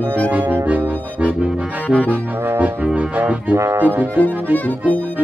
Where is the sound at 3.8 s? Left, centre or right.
Right.